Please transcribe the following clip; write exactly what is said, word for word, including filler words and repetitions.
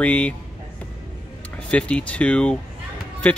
fifty-two, fifty.